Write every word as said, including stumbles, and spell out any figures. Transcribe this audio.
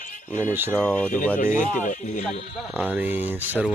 गणेशराव दुबाले आणि सर्व.